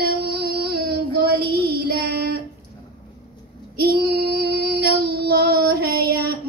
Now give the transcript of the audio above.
ظليلا. إن الله.